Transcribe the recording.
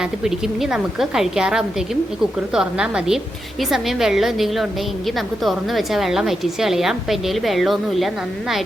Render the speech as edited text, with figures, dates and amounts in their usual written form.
പിടിക്കും. ഇനി നമുക്ക് കഴിക്കാറാകുമ്പോഴത്തേക്കും ഈ കുക്കർ തുറന്നാൽ മതി. ഈ സമയം വെള്ളം എന്തെങ്കിലും ഉണ്ടെങ്കിൽ നമുക്ക് തുറന്ന് വെച്ചാൽ വെള്ളം വറ്റിച്ച് കളയാം. ഇപ്പം എന്റെ കയ്യിൽ വെള്ളമൊന്നുമില്ല. നന്നായിട്ട്.